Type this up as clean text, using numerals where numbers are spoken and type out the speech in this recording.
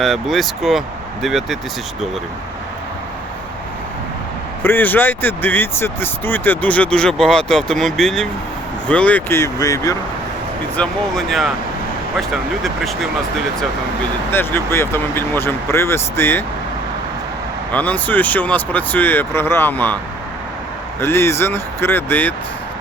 Близько 9 тисяч доларів. Приїжджайте, дивіться, тестуйте, дуже-дуже багато автомобілів, великий вибір. Під замовлення, бачите, люди прийшли у нас, дивляться автомобілі. Теж будь-який автомобіль можемо привезти. Анонсую, що у нас працює програма лізинг, кредит.